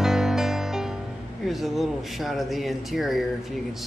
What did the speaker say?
Here's a little shot of the interior, if you can